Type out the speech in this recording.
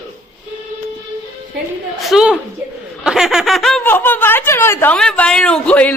શું પપ્પા પાછળ હોય, તમે બાયણું ખોલ્યું.